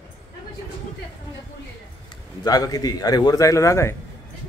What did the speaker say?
जागा किती? अरे, वर जायला जागा आहे.